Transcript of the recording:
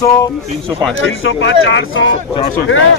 305, 305, 400, 400।